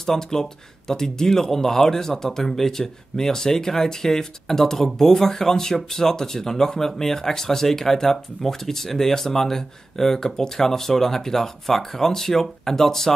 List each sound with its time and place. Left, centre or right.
0.0 s speech: centre